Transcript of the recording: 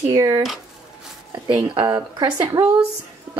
Here, a thing of crescent rolls.